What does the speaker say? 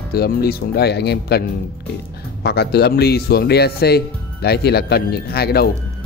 Từ âm ly xuống đây anh em cần, hoặc là từ âm ly xuống DAC. Đấy thì là cần những hai cái đầu.